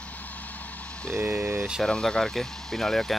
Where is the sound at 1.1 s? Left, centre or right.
Right.